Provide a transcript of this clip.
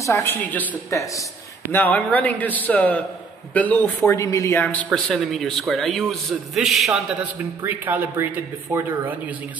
Is actually just a test. Now I'm running this below 40 milliamps per centimeter squared. I use this shunt that has been pre-calibrated before the run using a